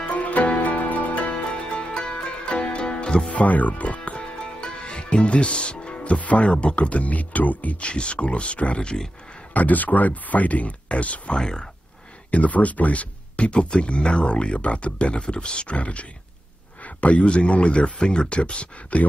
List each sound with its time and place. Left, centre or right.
0.1 s music: left
1.8 s music: left
3.3 s speech: left
8.8 s speech: centre
9.5 s speech: left
11.4 s speech: centre
12.3 s speech: left